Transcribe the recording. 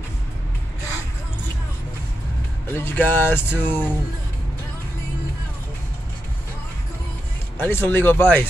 I need you guys to, I need some legal advice.